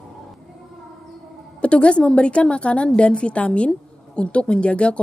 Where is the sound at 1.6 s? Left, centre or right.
Left.